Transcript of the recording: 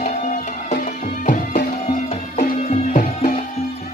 (no speech)